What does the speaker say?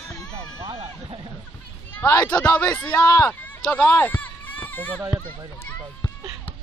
唉，足頭咩事啊？再改。我覺得一定俾龍接。